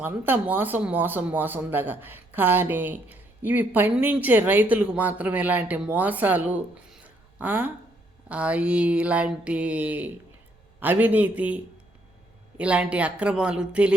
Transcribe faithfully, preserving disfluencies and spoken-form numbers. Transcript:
అంతా మోసం మోసం మోసం దాకా. కానీ ఇవి పండించే రైతులకు మాత్రం ఇలాంటి మోసాలు, ఇలాంటి అవినీతి, ఇలాంటి అక్రమాలు తెలియ.